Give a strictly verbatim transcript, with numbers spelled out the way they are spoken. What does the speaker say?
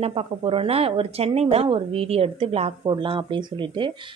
என்ன பார்க்க போகிறோன்னா, ஒரு சென்னை தான் ஒரு வீடியோ எடுத்து விளாக் போடலாம் அப்படின்னு சொல்லிட்டு.